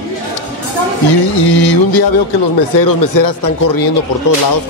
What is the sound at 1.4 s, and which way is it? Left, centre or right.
Music, left.